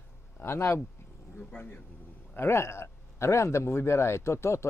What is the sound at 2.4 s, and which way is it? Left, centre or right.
Speech, left.